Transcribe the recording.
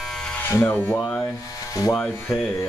You know, why pay?